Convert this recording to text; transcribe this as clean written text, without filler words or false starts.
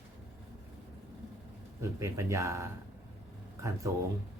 ซึ่งเป็นปัญญา ขั้นสูง